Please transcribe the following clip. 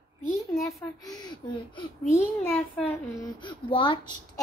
We never watched.